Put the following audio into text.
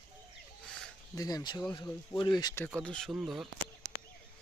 দেখেন সকাল সকাল পরিবেশটা কত সুন্দর।